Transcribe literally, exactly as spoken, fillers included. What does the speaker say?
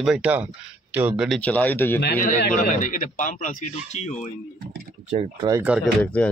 बैठा तो गड्डी चलाई तो यकीन। चेक ट्राई करके देखते हैं।